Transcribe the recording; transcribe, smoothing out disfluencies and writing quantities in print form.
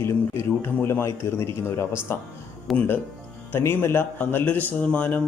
രൂഢമൂലമായി തീർന്നിരിക്കുന്ന ഒരവസ്ഥ ഉണ്ട്. തന്നെയുമല്ല, നല്ലൊരു ശതമാനം.